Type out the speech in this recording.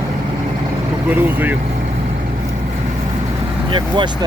Кукурузою. Як бачите,